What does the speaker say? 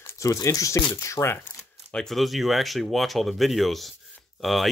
So it's interesting to track. Like for those of you who actually watch all the videos, I